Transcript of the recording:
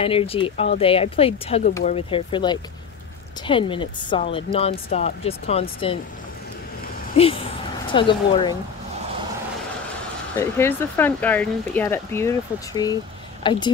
Energy all day. I played tug of war with her for like 10 minutes solid, nonstop, just constant tug of warring. But here's the front garden. But yeah, that beautiful tree. I do.